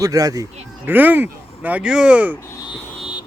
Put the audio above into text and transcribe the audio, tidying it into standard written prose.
Gujarati dream નાગ્યું.